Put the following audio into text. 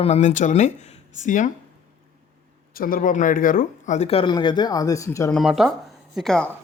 అందించాలని సీఎం చంద్రబాబు నాయుడు గారు అధికారులను అయితే ఆదేశించారన్నమాట. ఇక.